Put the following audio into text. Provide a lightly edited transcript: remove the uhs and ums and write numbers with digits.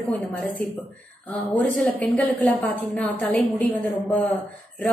இந்த மரசீப்பு. ஒரு சில பெண்களுக்கெல்லாம் பாத்தீங்கன்னா தலைமுடி வந்து ரொம்ப